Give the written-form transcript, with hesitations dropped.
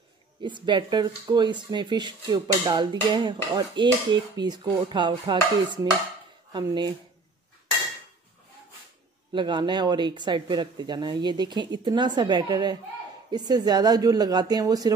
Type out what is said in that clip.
इस बैटर को इसमें फ़िश के ऊपर डाल दिया है और एक एक पीस को उठा उठा के इसमें हमने लगाना है और एक साइड पे रखते जाना है। ये देखें इतना सा बैटर है, इससे ज़्यादा जो लगाते हैं वो सिर्फ।